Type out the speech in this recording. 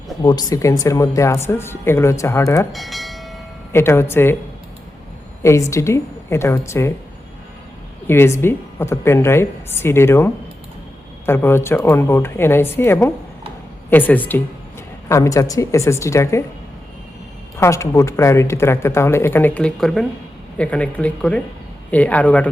বুট সিকোয়েন্সের মধ্যে আছে, এগুলো হচ্ছে হার্ডওয়্যার। এটা হচ্ছে এইচডিডি, এটা হচ্ছে ইউএসবি অর্থাৎ pen drive, CD ROM, তারপর হচ্ছে অনবোর্ড এনআইসি এবং এসএসডি। আমি চাচ্ছি এসএসডিটাকে ফার্স্ট বুট প্রায়োরিটিতে রাখতে, তাহলে এখানে ক্লিক করবেন। এখানে ক্লিক করে এই আরও বাটন।